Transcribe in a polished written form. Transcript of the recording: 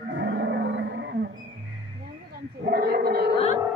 राम्रो कान्छी बनायो।